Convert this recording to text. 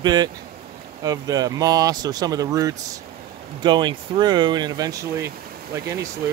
Bit of the moss or some of the roots going through, and then eventually, like any slough,